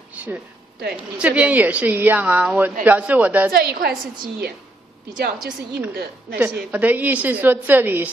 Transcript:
是。对，这边也是一样啊，我表示我的这一块是鸡眼，比较就是硬的那些。我的意思说这里。